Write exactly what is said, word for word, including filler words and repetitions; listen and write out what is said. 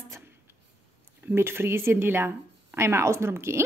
Mit Freesienlila einmal außenrum geinkt.